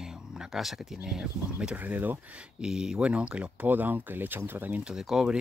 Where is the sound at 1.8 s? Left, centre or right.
Right.